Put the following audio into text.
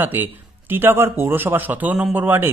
সাথে টিটাগড় পৌরসভা 17 নম্বর ওয়ার্ডে।